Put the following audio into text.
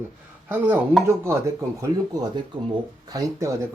항상 옹종과가 됐건 건륜과가 됐건 뭐 단익대가 됐건.